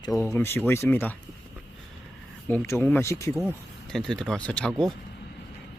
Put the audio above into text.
조금 쉬고 있습니다. 몸 조금만 식히고 텐트 들어가서 자고.